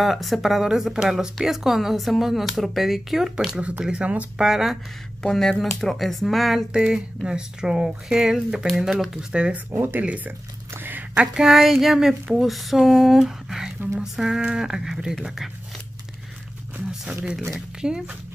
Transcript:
separadores para los pies. Cuando nos hacemos nuestro pedicure, pues los utilizamos para poner nuestro esmalte, nuestro gel, dependiendo de lo que ustedes utilicen. Acá ella me puso, ay, vamos a abrirla acá. Vamos a abrirle aquí.